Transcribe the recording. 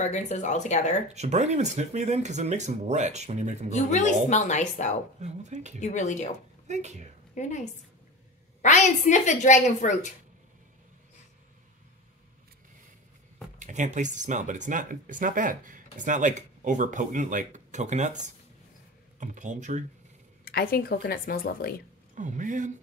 Fragrances all together. Should Brian even sniff me then? Because it makes him retch when you make him go to the You really mall. smell nice though. Oh, well, thank you. You really do. Thank you. You're nice. Brian, sniff it, dragon fruit. I can't place the smell, but it's not bad. It's not like over potent like coconuts. I'm a palm tree. I think coconut smells lovely. Oh man.